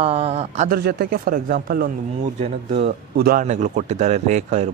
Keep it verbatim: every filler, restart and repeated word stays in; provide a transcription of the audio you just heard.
ಅದ್ರ ಜೊತೆಗೆ for example ಒಂದು ಮೂರು ಜನದ್ದು ಉದಾಹರಣೆಗಳು ಕೊಟ್ಟಿದ್ದಾರೆ. ರೇಖಾ.